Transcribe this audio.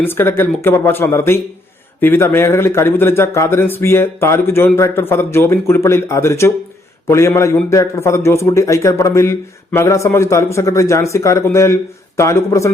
കിഴക്കൽ മുഖ്യപ്രഭാഷണം നടത്തി. വിവിധ മേഖലകളിൽ കഴിവ് തെളിയിച്ച Catherine's വിയെ taluk joint director father Jobin കുഴിപ്പള്ളിയിൽ ആദരിച്ചു. Puliyanmala unit director father Josekutty Aikkalparambil, Mahila Samaj taluk secretary Jancy Karakkunnel, taluk president.